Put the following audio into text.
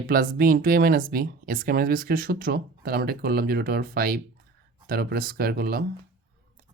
Plus b into a minus b, a square minus b square সূত্র। তাহলে আমরা এটা করলাম যে root over five, তার উপরে স্কোয়ার করলাম।